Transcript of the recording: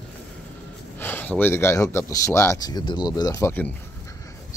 The way the guy hooked up the slats, he did a little bit of fucking